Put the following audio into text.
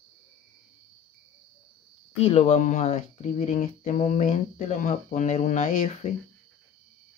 Y lo vamos a escribir en este momento. Le vamos a poner una F.